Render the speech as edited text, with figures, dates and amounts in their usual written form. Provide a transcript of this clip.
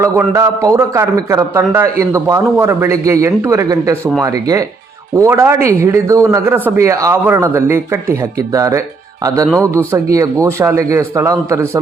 ಒಳಗೊಂಡ ಪೌರಕಾರ್ಮಿಕರ ತಂಡ ಇಂದು ಭಾನುವಾರ ಬೆಳಿಗ್ಗೆ 8:30 ಗಂಟೆ ಸುಮಾರಿಗೆ ಓಡಾಡಿ ಹಿಡಿದು ನಗರಸಭೆಯ ಆವರಣದಲ್ಲಿ ಕಟ್ಟಿಹಾಕಿದ್ದಾರೆ. ಅದನ್ನು ದುಸಗಿಯ ಗೋಶಾಲೆಗೆ ಸ್ಥಳಾಂತರಿಸಲು.